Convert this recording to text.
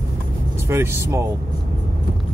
It's very small.